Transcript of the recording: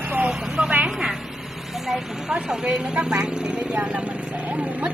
Cô cũng có bán nè. Bên đây cũng có sầu riêng nữa các bạn. Thì bây giờ là mình sẽ mua mít.